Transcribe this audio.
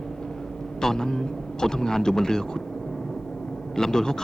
ตอนนั้นผมทำงานอยู่บนเรือขุด ลำดวนเขา